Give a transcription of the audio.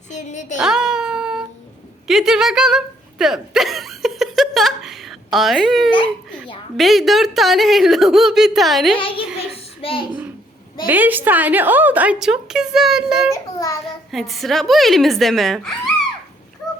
Şimdi de. Aa, getir bakalım. Tamam. Ay. Ya. 5 4 tane hello, bir tane. Belki beş, beş. 5 tane oldu. Ay çok güzeller. Şimdi bunları. Hadi sıra bu elimizde mi?